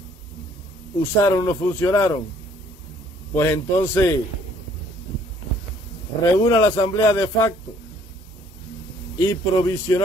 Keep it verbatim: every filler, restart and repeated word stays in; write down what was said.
usaron no funcionaron. Pues entonces reúna la asamblea de facto y provisional.